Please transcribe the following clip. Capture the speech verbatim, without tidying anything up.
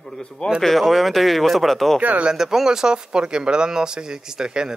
Porque supongo que obviamente hay gusto para todos. Claro, le antepongo el soft porque en verdad no sé si existe el género.